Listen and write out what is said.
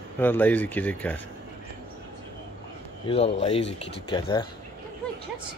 What a lazy kitty cat. You're a lazy kitty cat, huh? Play chess.